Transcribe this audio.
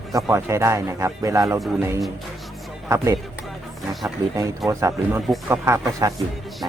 ก็พอใช้ได้นะครับ เวลาเราดูใน แท็บเล็ต นะครับ หรือในโทรศัพท์หรือโน้ตบุ๊กก็ภาพก็ชัดอยู่นะ